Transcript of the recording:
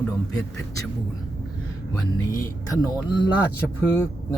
ดมเพชรเพชรบูรณ์ วันนี้ถนนราชพฤกษ์